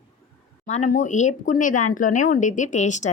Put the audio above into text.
మనము ఏపుకునే దాంట్లోనే ఉండిద్ది టేస్ట్.